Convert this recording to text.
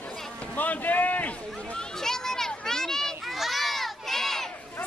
Come on, D! Cheerleaders ready? Okay!